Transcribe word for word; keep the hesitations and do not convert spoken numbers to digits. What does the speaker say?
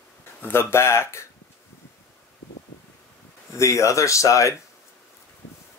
The back, the other side.